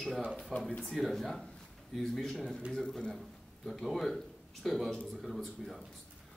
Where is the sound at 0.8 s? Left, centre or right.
Centre.